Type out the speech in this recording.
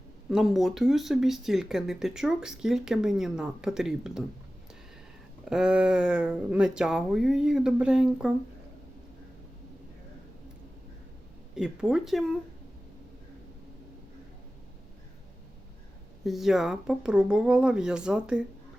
Намотую собі стільки ниточок, скільки мені потрібно. Натягую їх добренько. І потім я попробувала в'язати.